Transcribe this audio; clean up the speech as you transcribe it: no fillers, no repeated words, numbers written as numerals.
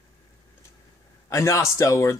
Anasta, or